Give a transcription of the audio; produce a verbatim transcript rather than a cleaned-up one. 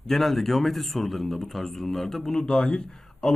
Genelde geometri sorularında bu tarz durumlarda bunu dahil.